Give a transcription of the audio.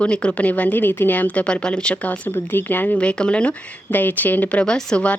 నీ కృపనివ్వండి. నీతి న్యాయంతో పరిపాలించడానికి కావాల్సిన బుద్ధి, జ్ఞానం, వివేకములను దయచేయండి ప్రభా. సువార్త.